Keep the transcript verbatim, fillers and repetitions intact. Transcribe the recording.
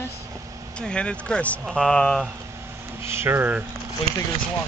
Hand it to Chris. Uh, sure. What do you think of this along?